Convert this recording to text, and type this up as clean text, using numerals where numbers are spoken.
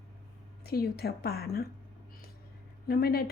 ที่อยู่แถวป่านะ แล้วไม่ได้